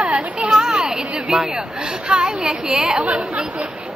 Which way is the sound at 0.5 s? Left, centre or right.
Right.